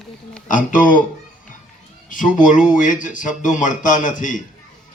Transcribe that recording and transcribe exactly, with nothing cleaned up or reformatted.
આમ તો શું બોલવું એ જ શબ્દો મળતા નથી.